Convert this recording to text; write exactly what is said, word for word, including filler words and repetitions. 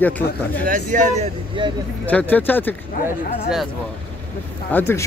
ثلاثة عشر. ديالي هذه ديالي. تا تاعتك. ديالي بزاف. عندك.